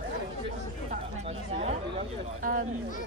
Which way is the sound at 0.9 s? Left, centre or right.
Centre.